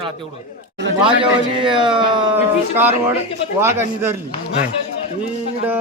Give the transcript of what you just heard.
माझ्यावाली कारवड वाघाने धरली. ही.